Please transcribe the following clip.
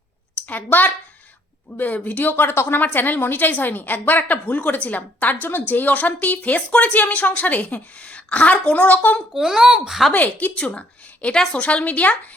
একবার ভিডিও করে, তখন আমার চ্যানেল মনিটাইজ হয়নি, একবার একটা ভুল করেছিলাম, তার জন্য যেই অশান্তি ফেস করেছি আমি সংসারে, আর কোনো রকম কোনোভাবে কিচ্ছু না। এটা সোশ্যাল মিডিয়া।